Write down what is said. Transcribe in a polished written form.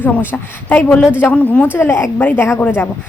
সমস্যা। তাই বললো যে যখন ঘুমোচ্ছে তাহলে একবারই দেখা করে যাব।